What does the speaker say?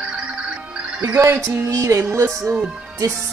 You're going to need a little